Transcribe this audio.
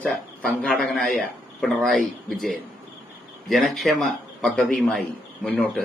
സംഘാടകനായ പിണറായി വിജയൻ ജനക്ഷേമ പദ്ധതിയുമായി മുന്നോട്ട്.